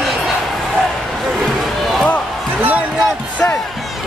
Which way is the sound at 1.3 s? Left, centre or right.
Centre.